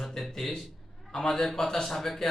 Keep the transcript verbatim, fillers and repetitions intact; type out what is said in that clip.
তেত্রিশ। আমাদের কথা সাপেক্ষে।